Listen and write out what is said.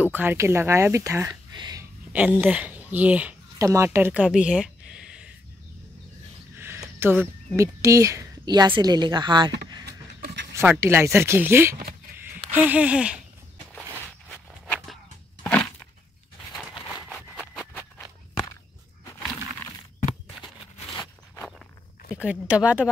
उखाड़ के लगाया भी था। एंड ये टमाटर का भी है, तो मिट्टी यहाँ से ले लेगा हार फर्टिलाइज़र के लिए। है। देखो दबा दबा।